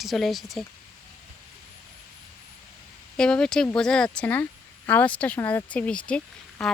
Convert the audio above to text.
চলে এসেছে। এভাবে ঠিক বোঝা যাচ্ছে না, আওয়াজটা শোনা যাচ্ছে বৃষ্টির। আর।